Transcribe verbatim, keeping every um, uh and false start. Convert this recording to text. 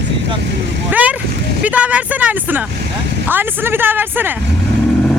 Ver. Bir daha versene aynısını. Aynısını bir daha versene.